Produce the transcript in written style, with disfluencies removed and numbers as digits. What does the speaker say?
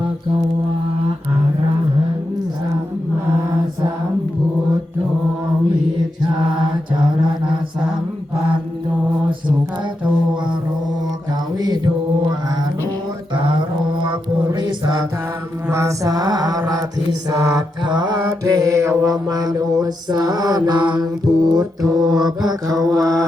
Bhagavā arahaṃ sammāsambuddho vijjācaraṇasampanno sugato lokavidū anuttaro purisadammasārathi satthā devamanussānaṃ buddho bhagavā.